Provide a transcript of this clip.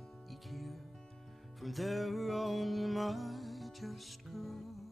Here. From there on, you might just grow.